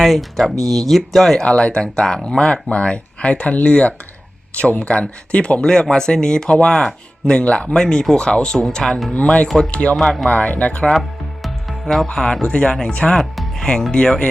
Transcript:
จะมียิบย่อยอะไรต่างๆ มากมายให้ท่านเลือก ชมกัน ที่ผมเลือกมาเส้นนี้เพราะว่าหนึ่งละไม่มีภูเขาสูงชันไม่คดเคี้ยวมากมายนะครับ เราผ่านอุทยานแห่งชาติแห่งเดียวเอง